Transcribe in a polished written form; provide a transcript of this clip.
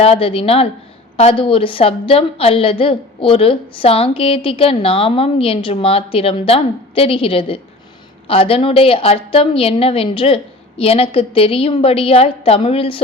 இல்லாததினால் அது ஒரு சப்தம் அல்லது ஒரு சாங்கேதிக நாமம் என்று மாத்திரம்தான் தெரிகிறது. அதனுடைய அர்த்தம் என்னவென்று எனக்கு தெரியும்படியாய் தமிழில்.